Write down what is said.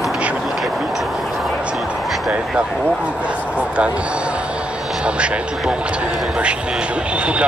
Die Geschwindigkeit mit, zieht steil nach oben und dann am Scheitelpunkt wieder die Maschine in Rückenfluglage.